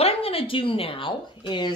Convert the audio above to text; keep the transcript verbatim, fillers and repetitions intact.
What I'm gonna do now is